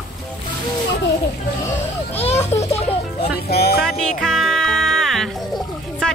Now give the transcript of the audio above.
สวัสดีครับ สวัสดีค่ะ